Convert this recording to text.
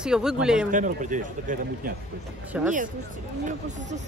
Ее выгуляем. Камеру протереть, что такая-то мутняк. Сейчас. Нет, у нее просто.